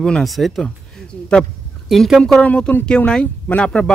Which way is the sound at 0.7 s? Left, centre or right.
Centre.